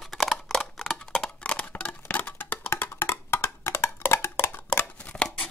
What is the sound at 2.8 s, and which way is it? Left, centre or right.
Wood block, left.